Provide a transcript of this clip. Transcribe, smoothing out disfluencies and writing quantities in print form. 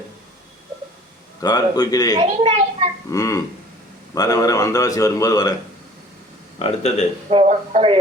கார்கோக்கிலே. வரேன் வரேன், வந்தவாசி வரும்போது வரேன். அடுத்தது.